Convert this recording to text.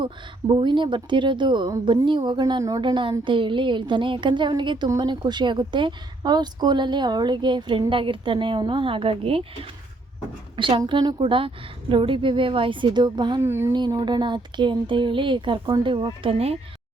ಭುವಿನೇ ಬರ್ತಿರೋದು, ಬನ್ನಿ ಹೋಗೋಣ ನೋಡೋಣ ಅಂತ ಹೇಳಿ ಹೇಳ್ತಾನೆ. ಯಾಕಂದರೆ ಅವನಿಗೆ ತುಂಬಾ ಖುಷಿಯಾಗುತ್ತೆ. ಅವ್ರ ಸ್ಕೂಲಲ್ಲಿ ಅವಳಿಗೆ ಫ್ರೆಂಡ್ ಆಗಿರ್ತಾನೆ ಅವನು. ಹಾಗಾಗಿ ಶಂಕರನು ಕೂಡ ರೌಡಿ ಬೇಬೆ ವಾಯ್ಸಿದು, ಬನ್ನಿ ನೋಡೋಣ ಅದಕ್ಕೆ ಅಂತ ಹೇಳಿ ಕರ್ಕೊಂಡು ಹೋಗ್ತಾನೆ.